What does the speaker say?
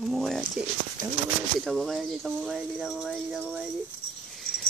먹어야지. 더 먹어야지. 더 먹어야지. 더 먹어야지. 더 먹어야지. 더 먹어야지.